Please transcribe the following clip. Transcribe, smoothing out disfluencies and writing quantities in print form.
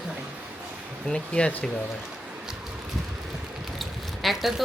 এখানে কি আছে গো আবার? একটা তো।